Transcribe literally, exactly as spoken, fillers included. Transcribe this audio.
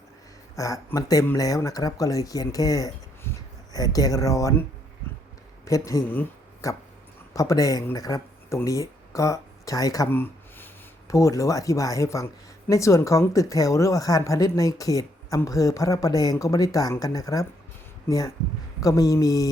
อ่ะมันเต็มแล้วนะครับ ก็เลยเขียนแค่ เอ่อแจงร้อน เพชรหึงกับพระประแดงนะครับ ตรงนี้ก็ใช้คำ พูดหรือว่าอธิบายให้ฟัง ในส่วนของตึกแถวหรืออาคารพาณิชย์ในเขตอำเภอพระประแดงก็ไม่ได้ต่างกันนะครับ เนี่ยก็มีมี